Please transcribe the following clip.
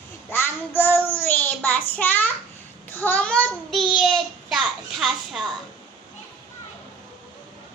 রামগরুড়ে বাসা, ধমক দিয়ে ঠাসা।